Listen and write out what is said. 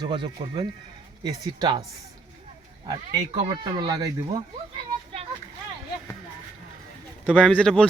যোগাযোগ করবেন, AC touch. আর এই কভারটা আমরা লাগাই দেব। তো ভাই, আমি যেটা বলছি।